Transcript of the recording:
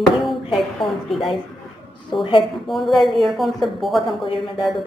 New headphones की guys. So headphones guys, earphones से बहुत हमको ईयर में दर्द होता।